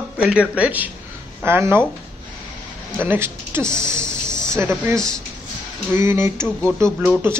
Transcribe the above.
Peltier plate. And now the next setup is we need to go to Bluetooth.